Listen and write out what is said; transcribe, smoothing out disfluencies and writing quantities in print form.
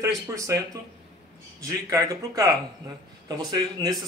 3% de carga para o carro, né? Então você, nesse